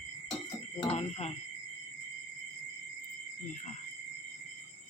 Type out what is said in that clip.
ร้อนค่ะ นี่ค่ะ